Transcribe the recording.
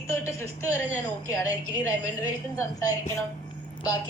തൊട്ട് ഫിഫ്ത്ത് വരെ ഞാൻ ഓക്കെയാണ്. എനിക്കിനി റെമ്യൂണറേഷൻ സംസാരിക്കണം, ബാക്കി.